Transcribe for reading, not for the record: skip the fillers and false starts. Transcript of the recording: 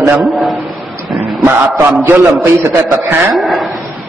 នឹងបើអត់ទាន់យល់អំពីសតិប្បដ្ឋាន។